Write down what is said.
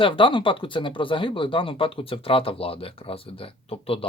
В даному випадку це не про загиблих, в даному випадку це втрата влади якраз іде. Тобто, да.